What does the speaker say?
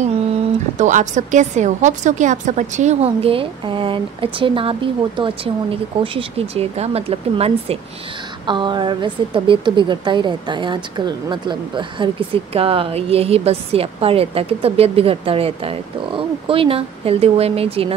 तो आप सब कैसे हो? होप सो कि आप सब अच्छे ही होंगे एंड अच्छे ना भी हो तो अच्छे होने की कोशिश कीजिएगा, मतलब कि मन से। और वैसे तबीयत तो बिगड़ता ही रहता है आजकल, मतलब हर किसी का यही बस स्यापा रहता है कि तबीयत बिगड़ता रहता है। तो कोई ना, हेल्दी वे में जीना।